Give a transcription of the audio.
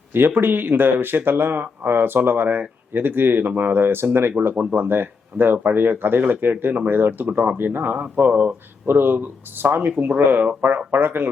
எப்படி இந்த விஷயத்தெல்லாம் சொல்ல வரேன், எதுக்கு நம்ம அதை சிந்தனைக்குள்ளே கொண்டு வந்தேன், அந்த பழைய கதைகளை கேட்டு நம்ம எதை எடுத்துக்கிட்டோம் அப்படின்னா, இப்போ ஒரு சாமி கும்பிட்ற பழக்கங்கள்.